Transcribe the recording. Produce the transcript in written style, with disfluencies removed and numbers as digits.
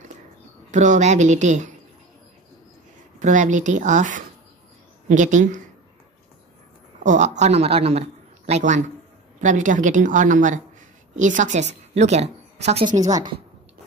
Probability of getting odd number like 1. Probability of getting odd number is success. Look here, success means what?